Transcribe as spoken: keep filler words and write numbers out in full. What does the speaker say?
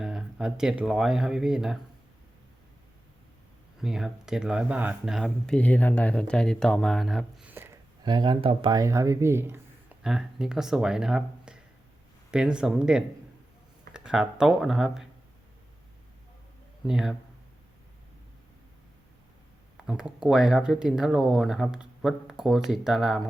เอาเจ็ดร้อยครับพี่ๆนะ นี่ครับเจ็ดร้อยบาทนะครับ พี่ที่ท่านใดสนใจติดต่อมานะครับ รายการต่อไปครับพี่ๆอ่ะนี่ก็สวยนะครับ เป็นสมเด็จ ขาโต๊ะนะครับ นี่ครับ หลวงพ่อกลวยครับชุตินทโลนะครับ วัดโคสิตาราม